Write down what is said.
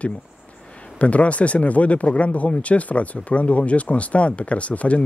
Pentru asta este nevoie de program duhovnicesc, fraților, program duhovnicesc constant, pe care să-l facem.